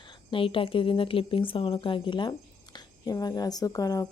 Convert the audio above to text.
Night ಹಾಕಿದ್ರಿಂದ clippings ತೊಗೊಳಕ್ಕಾಗಿಲ್ಲ. ಇವಾಗ ಹಸು ಕರ.